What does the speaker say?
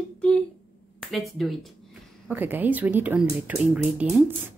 Let's do it. Okay guys, we need only two ingredients.